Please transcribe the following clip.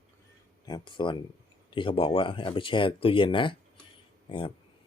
นะครับส่วนที่เขาบอกว่าให้เอาไปแช่ตู้เย็นนะครับ